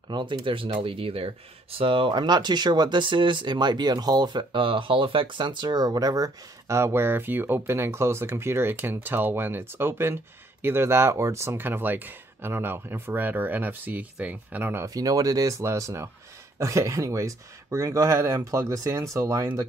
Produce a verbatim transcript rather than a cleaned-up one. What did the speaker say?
I don't think there's an L E D there. So I'm not too sure what this is. It might be a Hall, uh, Hall effect sensor or whatever, uh, where if you open and close the computer, it can tell when it's open. Either that or it's some kind of like, I don't know, infrared or N F C thing. I don't know. If you know what it is, let us know. Okay, anyways, we're gonna go ahead and plug this in. So line the